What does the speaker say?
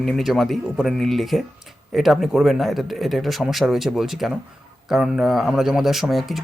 এমনি জমা দিই উপরে নীল লিখে। এটা আপনি করবেন না, এটা একটা সমস্যা রয়েছে বলছি কেন, কারণ আমরা জমা দেওয়ার সময় কিছু।